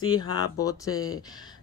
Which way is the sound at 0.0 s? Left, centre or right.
Centre.